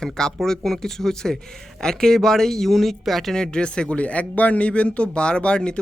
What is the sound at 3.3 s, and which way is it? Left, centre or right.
Speech, centre.